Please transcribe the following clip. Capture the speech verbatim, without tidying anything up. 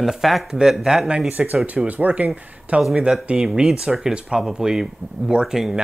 And the fact that that ninety-six oh two is working tells me that the read circuit is probably working now.